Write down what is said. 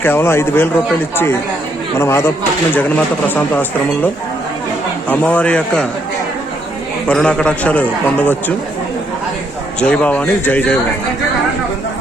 కేవలం 5,000 రూపాయలు ఇచ్చి మన మాధవపట్నం జగన్మాత ప్రశాంత ఆశ్రమంలో అమ్మవారి యొక్క కరుణాకటాక్షాలు పొందవచ్చు. జై భవాని, జై జై భవాని.